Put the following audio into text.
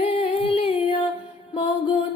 ফেলিয়া মগন।